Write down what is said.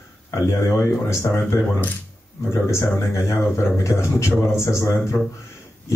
Al día de hoy, honestamente, bueno, no creo que sea un engañado, pero me queda mucho baloncesto dentro.